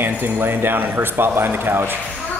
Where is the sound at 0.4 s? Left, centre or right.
Right.